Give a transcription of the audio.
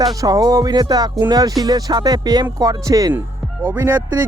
তার সহ অভিনেতা কুণাল শীলের সাথে প্রেম করছেন। অভিনেত্রী।